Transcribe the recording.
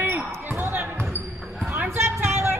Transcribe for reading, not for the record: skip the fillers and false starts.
Hold on. Arms up, Tyler.